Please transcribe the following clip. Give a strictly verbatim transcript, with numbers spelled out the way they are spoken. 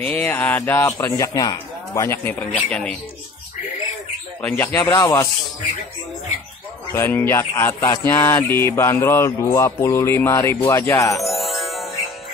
Ini ada perenjaknya, banyak nih perenjaknya nih. Perenjaknya berapa, Bos? Perenjak atasnya dibanderol dua puluh lima ribu aja.